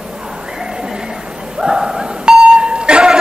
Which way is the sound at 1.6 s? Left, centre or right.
Centre.